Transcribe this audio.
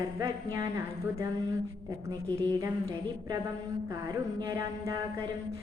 സർവജ്ഞാനാത്ഭുതം രത്നകിരീടം രവിപ്രഭം കാരുണ്യരാന്ധാകരം.